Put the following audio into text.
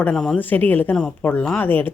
நம்ம வந்து செடிகளுக்கு நம்ம போடலாம். அதை எடுத்து.